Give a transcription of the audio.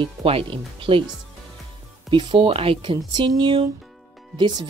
Quite in place. Before I continue, this